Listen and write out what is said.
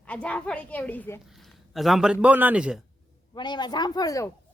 આ જામફળી કેવડી છે? આ જામફળી બહુ નાની છે. પણ એમાં જામફળ જો.